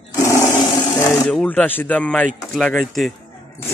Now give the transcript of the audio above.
এই যে উল্টা সিধা মাইক লাগাইতে।